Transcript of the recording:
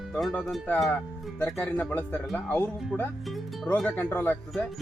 ತಗೊಂಡೋದಂಥ ತರಕಾರಿನ ಬಳಸ್ತಾರಲ್ಲ, ಅವ್ರಿಗೂ ಕೂಡ ರೋಗ ಕಂಟ್ರೋಲ್ ಆಗ್ತದೆ.